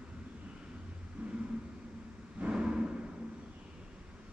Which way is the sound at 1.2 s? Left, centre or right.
Right.